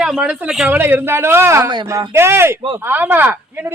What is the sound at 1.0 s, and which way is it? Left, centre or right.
A man's voice, right.